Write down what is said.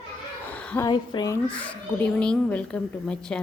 Hi friends, good evening, welcome to my channel.